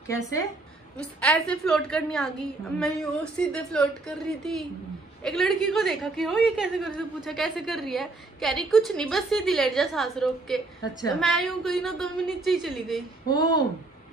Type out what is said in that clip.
कैसे? बस ऐसे फ्लोट करनी आ गई। मैं यूं सीधे फ्लोट कर रही थी। एक लड़की को देखा कि ओ ये कैसे कर रही है, पूछा कैसे कर रही है, कह रही कुछ नहीं बस सीधी लेट जा सांस रोक के। अच्छा। तो मैं यूं गई ना तो मैं नीचे ही चली गई। ओ।